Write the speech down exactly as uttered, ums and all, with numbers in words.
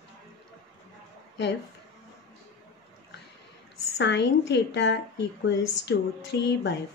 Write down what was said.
If sine theta equals to three by.